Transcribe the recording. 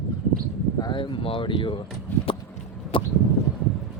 હાય માવડીઓ.